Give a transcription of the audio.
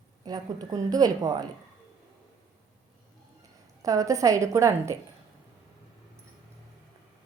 ఇలా కుట్టుకుంటూ వెళ్ళిపోవాలి. తర్వాత సైడ్ కూడా అంతే.